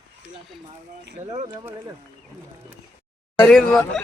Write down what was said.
શરીર.